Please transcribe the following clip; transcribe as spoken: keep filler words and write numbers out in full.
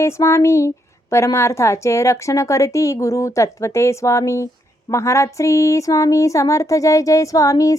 स्वामी, परमार्थाचे रक्षण करती गुरु तत्व ते स्वामी. महाराज श्री स्वामी समर्थ. जय जय स्वामी.